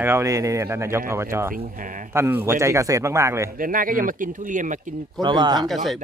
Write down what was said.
นะครับนี่ท่านนายกอบจ สิงหา ท่านหัวใจเกษตรมากๆเลย เดือนหน้าก็ยังมากินทุเรียนมากิน คนอื่นทำเกษตร